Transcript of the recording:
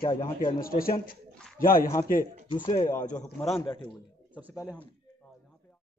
क्या यहाँ के एडमिनिस्ट्रेशन या यहाँ के दूसरे जो हुक्मरान बैठे हुए हैं? सबसे पहले हम यहाँ पे।